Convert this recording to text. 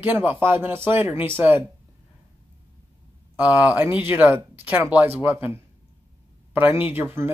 Again about 5 minutes later, and he said, I need you to cannibalize a weapon, but I need your permission.